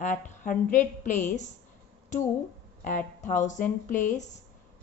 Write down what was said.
at 100 place, 2 at 1000 place,